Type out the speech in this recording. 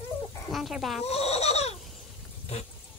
And her back.